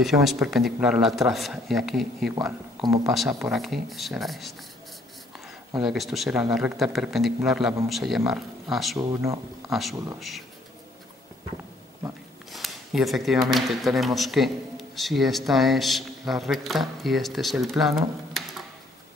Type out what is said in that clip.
Es perpendicular a la traza y aquí igual, como pasa por aquí será esta. O sea que esto será la recta perpendicular, la vamos a llamar A sub 1, A sub 2. Vale. Y efectivamente tenemos que si esta es la recta y este es el plano,